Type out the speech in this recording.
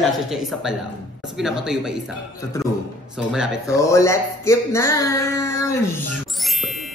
Lashes niya, isa pa lang. Tapos pinapatuyo pa isa. So true. So, malapit. So, let's skip na!